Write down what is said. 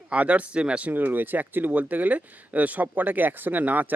Others যে মেশিনগুলো রয়েছে, অ্যাকচুয়ালি বলতে গেলে সব কটাকে একসঙ্গে না।